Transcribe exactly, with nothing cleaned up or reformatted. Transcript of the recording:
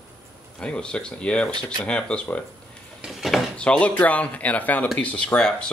I think it was six, yeah, it was six and a half this way. So I looked around and I found a piece of scrap.